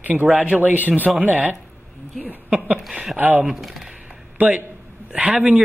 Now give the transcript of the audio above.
Congratulations on that. Thank you. But having your